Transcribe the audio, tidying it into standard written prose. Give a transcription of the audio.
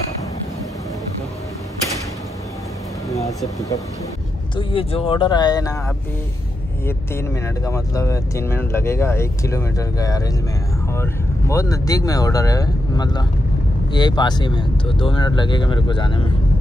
यहाँ से पिकअप किया। तो ये जो ऑर्डर आया है ना अभी, ये 3 मिनट का मतलब है, 3 मिनट लगेगा, 1 किलोमीटर का रेंज में है और बहुत नज़दीक में ऑर्डर है, मतलब यही पास ही में है, तो 2 मिनट लगेगा मेरे को जाने में।